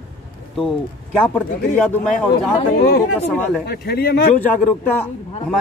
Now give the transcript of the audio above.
तो क्या प्रतिक्रिया दूं मैं? और जहां तक लोगों का सवाल है, जो जागरूकता हमारे।